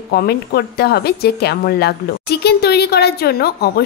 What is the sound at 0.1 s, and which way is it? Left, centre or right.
A woman's voice, left.